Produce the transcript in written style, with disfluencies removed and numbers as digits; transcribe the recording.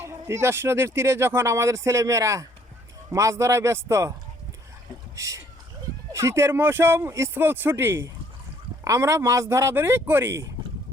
তিতাস নদীর তীরে যখন আমাদের ছেলেমেয়েরা মাছ ধরায় ব্যস্ত, শীতের মৌসুম, স্কুল ছুটি, আমরা মাছ ধরাধরি করি।